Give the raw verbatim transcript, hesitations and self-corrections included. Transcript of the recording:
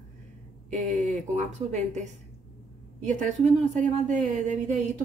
eh, con absorbentes. Y estaré subiendo una serie más de, de videitos.